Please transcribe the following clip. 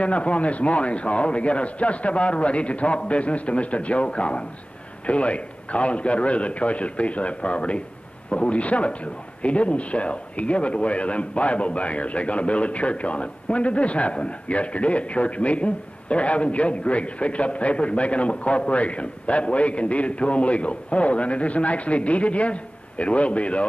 Enough on this morning's haul to get us just about ready to talk business to Mr. Joe Collins. Too late. Collins got rid of the choicest piece of that property. Well, who'd he sell it to? He didn't sell. He gave it away to them Bible bangers. They're going to build a church on it. When did this happen? Yesterday at church meeting. They're having Judge Griggs fix up papers making them a corporation. That way he can deed it to them legal. Oh, then it isn't actually deeded yet? It will be, though.